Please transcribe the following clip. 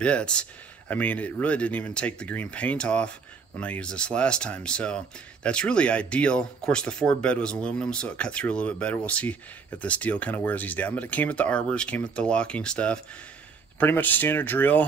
Bits. I mean, it really didn't even take the green paint off when I used this last time. So that's really ideal. Of course, the Ford bed was aluminum, so it cut through a little bit better. We'll see if the steel kind of wears these down. But it came with the arbors, came with the locking stuff. Pretty much a standard drill.